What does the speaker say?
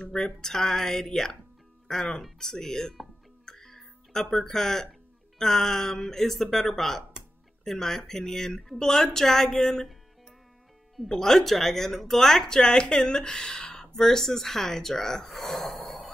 Riptide, yeah, I don't see it. Uppercut is the better bot, in my opinion. Black Dragon versus Hydra.